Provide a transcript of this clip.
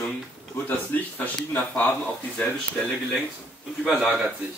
Wird das Licht verschiedener Farben auf dieselbe Stelle gelenkt und überlagert sich.